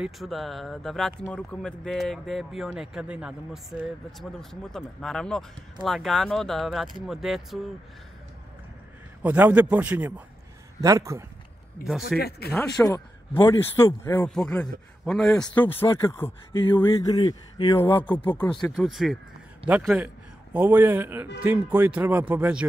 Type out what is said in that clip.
Priču da vratimo rukomet gde je bio nekada i nadamo se da ćemo da uspemo u tome. Naravno, lagano, da vratimo decu. Odavde počinjemo. Darko, da si našao bolji stub, evo pogledaj. Ona je stub svakako i u igri i ovako po konstituciji. Dakle, ovo je tim koji treba pobeđuje.